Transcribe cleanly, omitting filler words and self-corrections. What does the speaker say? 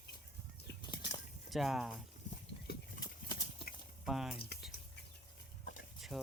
4, 5, 6.